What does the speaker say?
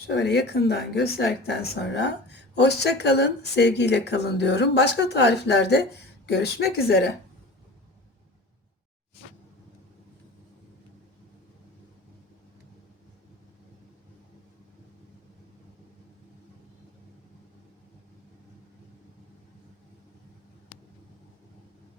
Şöyle yakından gösterdikten sonra hoşça kalın, sevgiyle kalın diyorum. Başka tariflerde görüşmek üzere.